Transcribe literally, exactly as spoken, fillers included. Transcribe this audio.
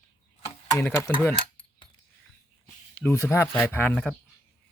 นี่นะครับเพื่อนๆ ดูสภาพสายพานนะครับ